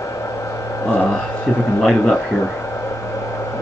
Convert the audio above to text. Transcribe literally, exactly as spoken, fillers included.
Uh, see if I can light it up here.